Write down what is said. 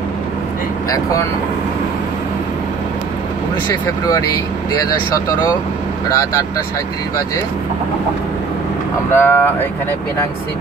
এখন 19শে ফেব্রুয়ারি 2017 রাত 8টা 37 বাজে। আমরা এখানে পেনাং সি।